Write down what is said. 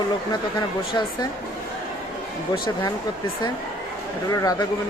লোকনাথ ওখানে বসে আছে, বসে ধ্যান করতেছে। এটা হলো রাধা গোবিন্দ।